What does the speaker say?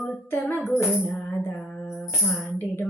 உத்தம குருநாதா ஆண்டிடும்.